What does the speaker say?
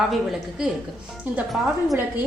பாவை விளக்குக்கு இருக்குது. இந்த பாவை விளக்கு.